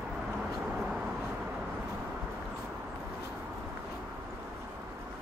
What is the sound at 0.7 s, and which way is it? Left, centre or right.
Vehicle, centre.